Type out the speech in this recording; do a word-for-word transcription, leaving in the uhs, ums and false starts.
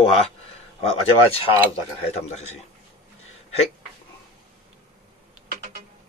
嚇，或或者攞嚟叉都得嘅，睇得唔得嘅先。嘿。